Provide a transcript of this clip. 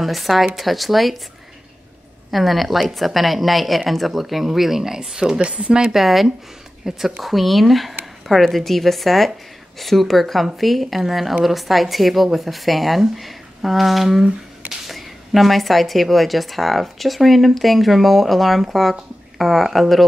On the side, touch lights, and then it lights up, and at night it ends up looking really nice. So this is my bed. It's a queen, part of the Diva set, super comfy, and then a little side table with a fan. And on my side table, I just have just random things, remote, alarm clock, a little